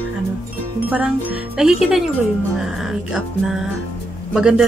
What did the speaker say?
Ano, yung parang, nakikita niyo ba yung mga makeup na maganda?